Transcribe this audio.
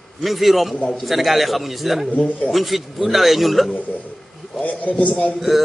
Mi ngi fiy romb, Sénégalais xamuñu si dara. Buñ fi bu dawee ñun la.